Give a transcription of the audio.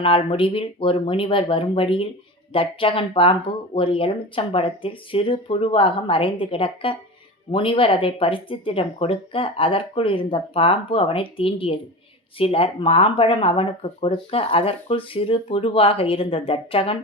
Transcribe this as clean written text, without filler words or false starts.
நாள் முடிவில் ஒரு முனிவர் வரும் வழியில் தட்சகன் பாம்பு ஒரு எலுமிச்சம்பழத்தில் சிறு புழுவாக மறைந்து கிடக்க முனிவர் அதை பரிசித்திடம் கொடுக்க அதற்குள் இருந்த பாம்பு அவனை தீண்டியது. சிலர் மாம்பழம் அவனுக்கு கொடுக்க அதற்குள் சிறு புழுவாக இருந்த தட்சகன்.